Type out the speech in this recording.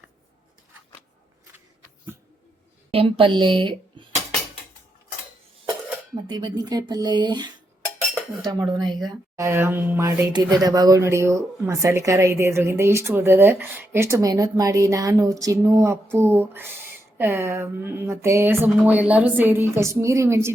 ಕೆಂಪಲ್ಲೆ ಮತ್ತು ಬದ್ನಿಕಾಯಿ ಪಲ್ಯ. ಊಟ ಮಾಡೋಣ ಈಗ. ಮಾಡಿ ಇಟ್ಟಿದ್ದೆ ಡಬ್ಬಗಳು ನೋಡಿ, ಮಸಾಲೆ ಖಾರ ಇದೆ. ಇದ್ರೊಳಗಿಂದ ಇಷ್ಟು ಉಳ್ದದ. ಎಷ್ಟು ಮೆಹನತ್ ಮಾಡಿ ನಾನು, ಚಿನ್ನು, ಅಪ್ಪು ಮತ್ತು ಸುಮ್ಮು ಎಲ್ಲರೂ ಸೇರಿ ಕಾಶ್ಮೀರಿ ಮೆಣಸಿನ.